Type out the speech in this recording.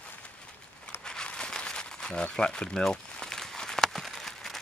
Flatford Mill.